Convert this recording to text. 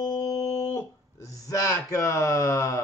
Zacha.